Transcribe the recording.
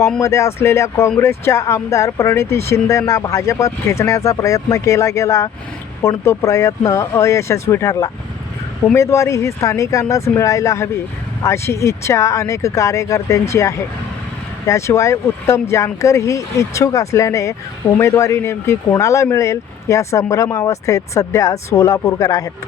फॉर्ममध्ये असलेल्या काँग्रेसच्या आमदार प्रणिती शिंदेंना भाजपात खेचण्याचा प्रयत्न केला गेला, पण तो प्रयत्न अयशस्वी ठरला. उमेदवारी ही स्थानिकांनाच मिळायला हवी अशी इच्छा अनेक कार्यकर्त्यांची आहे. याशिवाय उत्तम जानकरही इच्छुक असल्याने उमेदवारी नेमकी कोणाला मिळेल या संभ्रमावस्थेत सध्या सोलापूरकर आहेत.